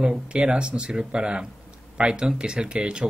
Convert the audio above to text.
Keras nos sirve para Python, que es el que de hecho.